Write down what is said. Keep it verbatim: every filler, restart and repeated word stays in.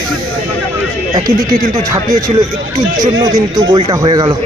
একই দিকে কিন্তু ঝাঁপিয়েছিল, একটুর জন্য কিন্তু গোলটা হয়ে গেল।